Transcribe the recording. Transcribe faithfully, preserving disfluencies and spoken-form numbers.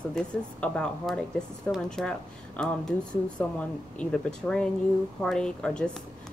So this is about heartache. This is feeling trapped um, due to someone either betraying you, heartache, or just